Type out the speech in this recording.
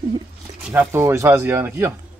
Já tô esvaziando aqui, ó.